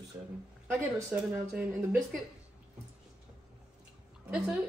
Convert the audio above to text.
7. I get it a 7 out of 10. And the biscuit, it's